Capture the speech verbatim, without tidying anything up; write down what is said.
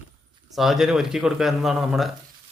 സാഹചര്യം ഒരുക്കി കൊടുക്കുക എന്നതാണ് നമ്മുടെ.